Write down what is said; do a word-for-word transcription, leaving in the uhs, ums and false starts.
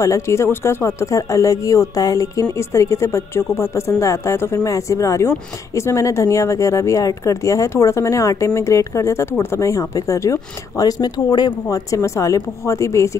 अलग चीज़ है, उसका स्वाद तो खैर अलग ही होता है, लेकिन इस तरीके से बच्चों को बहुत पसंद आता है, तो फिर मैं ऐसे बना रही हूँ। इसमें मैंने धनिया वगैरह भी ऐड कर दिया है, थोड़ा सा मैंने आटे में ग्रेट कर दिया था, थोड़ा सा मैं यहाँ पे कर रही हूँ। और इसमें थोड़े बहुत से मसाले, बहुत ही बेसिक।